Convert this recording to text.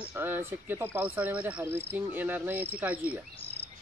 शक्यतो पावसाळ्यामध्ये हार्वेस्टिंग येणार नाही याची काळजी घ्या.